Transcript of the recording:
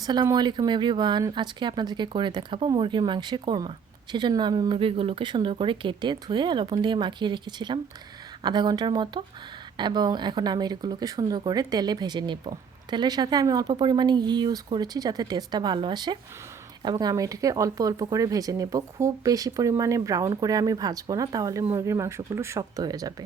আসসালামু আলাইকুম এভরিওয়ান, আজকে আপনাদেরকে করে দেখাবো মুরগির মাংসের কোরমা। সেজন্য আমি মুরগিগুলোকে সুন্দর করে কেটে ধুয়ে লবণ দিয়ে মাখিয়ে রেখেছিলাম আধা ঘন্টার মতো, এবং এখন আমি এগুলোকে সুন্দর করে তেলে ভেজে নিব। তেলের সাথে আমি অল্প পরিমাণে ঘি ইউজ করেছি যাতে টেস্টটা ভালো আসে, এবং আমি এটাকে অল্প অল্প করে ভেজে নেব। খুব বেশি পরিমাণে ব্রাউন করে আমি ভাজবো না, তাহলে মুরগির মাংসগুলো শক্ত হয়ে যাবে।